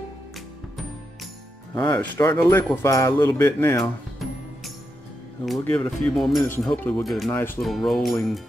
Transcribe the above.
All right, it's starting to liquefy a little bit now. And we'll give it a few more minutes and hopefully we'll get a nice little rolling